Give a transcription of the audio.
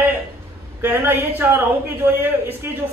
कहना ये चाह रहा हूं कि जो ये इसकी जो